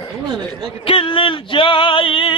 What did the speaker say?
كل الجاي.